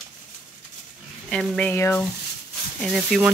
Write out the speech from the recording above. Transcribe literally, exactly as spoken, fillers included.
and mayo. And if you want